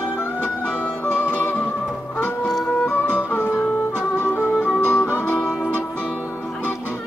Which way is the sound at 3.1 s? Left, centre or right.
Left.